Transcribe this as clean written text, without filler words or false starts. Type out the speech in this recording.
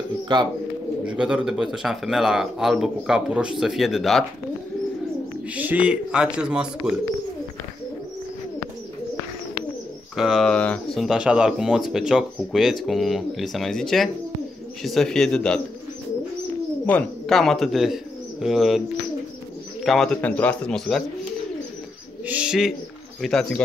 Cap, jucătorul de botoșan femela albă cu capul roșu să fie de dat. Și acest mascul. Că sunt așa doar cu moți pe cioc, cu cuieți, cum li se mai zice, și să fie de dat. Bun, cam atât pentru astăzi, mă scuzați. Și uitați încă.